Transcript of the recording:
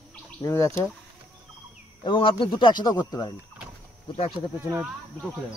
নেমে গেছে। এবং আপনি দুটো একসাথেও করতে পারেন, দুটো একসাথে পেছনে দুটো খুলে গেছে।